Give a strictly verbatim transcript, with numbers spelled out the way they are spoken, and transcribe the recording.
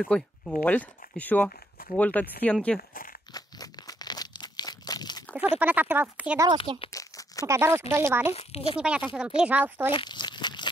Такой вольт. Еще вольт от стенки. Ты что тут понатаптывал себе дорожки? Такая дорожка вдоль левады. Здесь непонятно, что там, лежал, что ли.